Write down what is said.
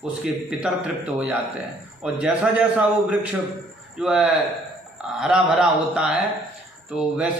उसके पितर तृप्त हो जाते हैं। और जैसा जैसा वो वृक्ष जो है हरा भरा होता है तो वैसे।